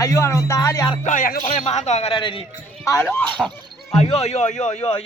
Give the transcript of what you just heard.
ஐயோ, அவன் தாலி அறக்கம் எங்க போல மாந்தம் வாங்குறாரு நீ. ஹலோ, ஐயோ ஐயோ ஐயோ ஐயோ.